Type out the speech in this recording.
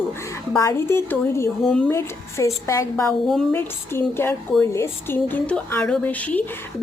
বাড়িতে তৈরি homemade face pack বা homemade skin care করলে স্কিন কিন্তু আরও বেশি।